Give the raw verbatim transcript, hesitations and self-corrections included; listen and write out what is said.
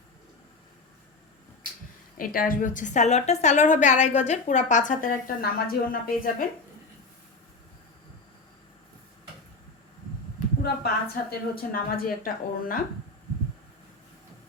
এটা আসবে হচ্ছে সালোয়ারটা। সালোয়ার হবে আড়াই গজের, পুরা পাঁচ হাতের একটা নামাজি ওড়না পেয়ে যাবেন। পুরা পাঁচ হাতের হচ্ছে নামাজি একটা ওড়না।